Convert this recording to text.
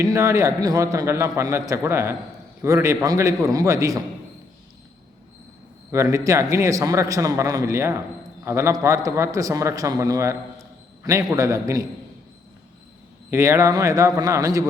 பின்னாடி அக்னிஹோத்திரங்கள்லாம் பண்ணச்ச கூட இவருடைய பங்களிப்பு ரொம்ப அதிகம். இவர் நித்திய அக்னியை சம்ரக்ஷணம் பண்ணணும் இல்லையா, அதெல்லாம் பார்த்து பார்த்து சம்ரக்ஷணம் பண்ணுவார். அணையக்கூடாது அக்னி. இது ஏழாம எதாவது பண்ணால் அணைஞ்சு.